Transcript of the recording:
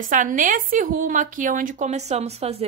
Está nesse rumo aqui onde começamos a fazer.